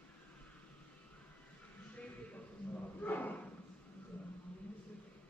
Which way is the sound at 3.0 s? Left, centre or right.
Left.